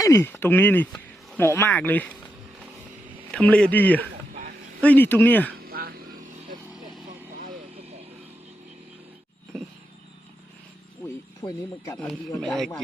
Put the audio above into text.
นี่ ตรงนี้นี่ เหมาะมากเลย ทำเลดีอ่ะ เฮ้ย นี่ตรงเนี้ย อุ้ย พวกนี้มันกัดเอาจริงเอาจังมาก